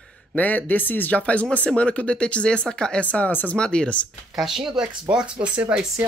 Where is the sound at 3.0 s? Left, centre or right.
Left.